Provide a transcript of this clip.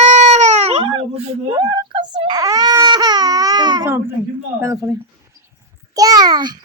Tamam. Ben oturayım.